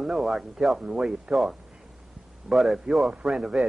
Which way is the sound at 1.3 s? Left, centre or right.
Centre.